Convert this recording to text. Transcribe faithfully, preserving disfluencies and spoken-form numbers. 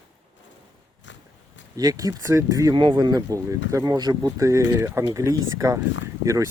Які б це дві мови не були. Це може бути англійська і російська.